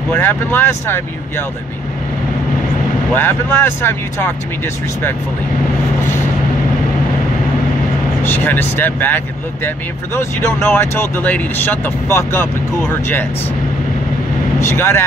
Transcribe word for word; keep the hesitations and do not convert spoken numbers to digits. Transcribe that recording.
What happened last time you yelled at me? What happened last time you talked to me disrespectfully? She kind of stepped back and looked at me. And for those you don't know, I told the lady to shut the fuck up and cool her jets. She got